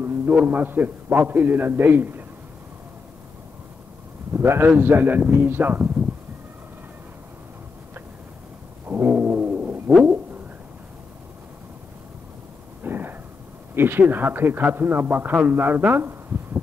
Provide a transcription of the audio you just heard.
Durması batıl ile değildir. Ve enzelel mizan. Bu işin hakikatine bakanlardan.